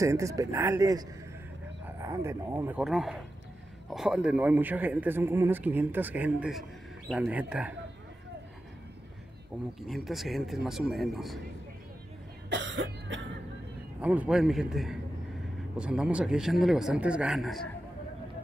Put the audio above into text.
Antecedentes penales. Ande, no, mejor no. Ande, no, hay mucha gente, son como unas 500 gentes, la neta. Como 500 gentes más o menos. Vámonos pues, mi gente. Pues andamos aquí echándole bastantes ganas.